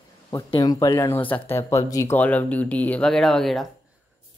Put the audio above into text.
वो temple run हो सकता है, PUBG, call of duty वगैरह वगैरह।